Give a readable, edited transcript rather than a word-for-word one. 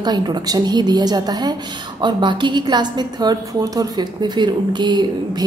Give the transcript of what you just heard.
का इंट्रोडक्शन ही दिया जाता है और बाकी की क्लास में थर्ड, फोर्थ और फिफ्थ में फिर उनके।